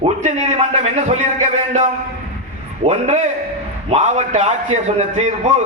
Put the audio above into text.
உச்ச நீதிமன்றம் என்ன சொல்லியிருக்க வேண்டும்? ஒன்று, மாவட்ட ஆட்சியர் சொன்ன தீர்ப்பு.